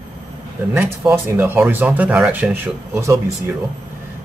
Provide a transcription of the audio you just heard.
The net force in the horizontal direction should also be 0.